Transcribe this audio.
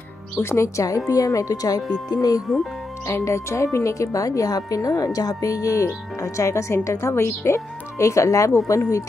उसने चाय पिया, मैं तो चाय पीती नहीं हूँ। एंड चाय पीने के बाद यहाँ पे ना, जहाँ पे ये चाय का सेंटर था वहीं पे एक लैब ओपन हुई थी।